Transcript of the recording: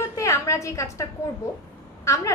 আমরা যে কাজটা করব, আমরা